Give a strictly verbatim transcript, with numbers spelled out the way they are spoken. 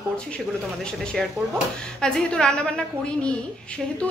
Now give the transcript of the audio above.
করছি সেগুলো তোমাদের সাথে শেয়ার করব। আর যেহেতু রান্নাবান্না করিনি সেহেতু।